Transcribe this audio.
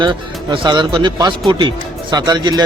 साधारणपणे 5 कोटी सातारा जिल्ह्यात.